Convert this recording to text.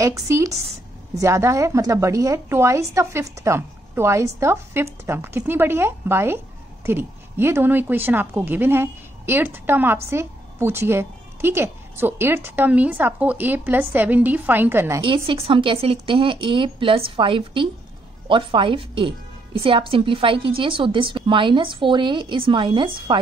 Exceeds ज्यादा है मतलब बड़ी है, twice the fifth term, twice the fifth term कितनी बड़ी है, बाय 3। ये दोनों इक्वेशन आपको गिवन है। एट्थ टर्म आपसे पूछी है, ठीक है। सो eighth term means आपको a plus 7d find करना है। A6 हम कैसे लिखते हैं, a plus 5d और 5a। इसे आप सिंप्लीफाई कीजिए। So this minus 4a is minus